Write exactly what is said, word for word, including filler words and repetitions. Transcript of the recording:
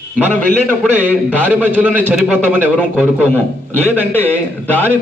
మనం వెళ్ళేటప్పుడే దారి మధ్యలోనే చనిపోతామని ఎవరూ కోరుకోము. లేదంటే దారి.